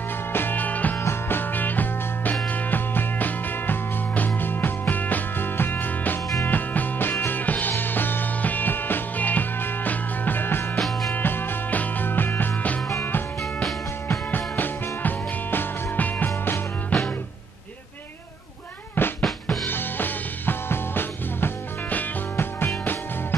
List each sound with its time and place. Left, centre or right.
0.3 s music: left
10.8 s music: centre
11.1 s music: left
13.4 s music: centre
14.3 s music: left
19.0 s drum kit: left
19.7 s music: left